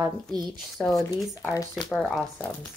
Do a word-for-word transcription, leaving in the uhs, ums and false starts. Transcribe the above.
Um, each. So these are super awesome.